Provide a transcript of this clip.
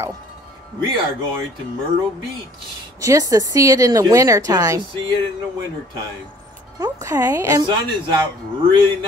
We are going to Myrtle Beach. Just to see it in the wintertime. Just to see it in the wintertime. Okay. The sun is out really